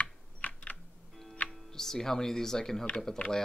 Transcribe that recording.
Just see how many of these I can hook up at the last.